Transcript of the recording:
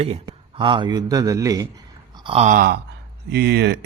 ಆ ಯುದ್ಧದಲ್ಲಿ ಈ.